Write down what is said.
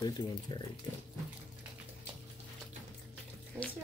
They're doing very good.